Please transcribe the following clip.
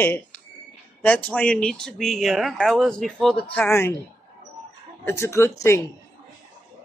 That's why you need to be here hours before the time. It's a good thing.